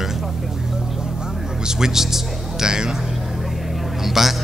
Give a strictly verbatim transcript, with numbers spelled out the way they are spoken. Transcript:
Was winched down and back.